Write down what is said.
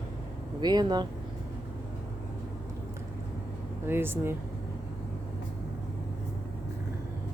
Вина різні.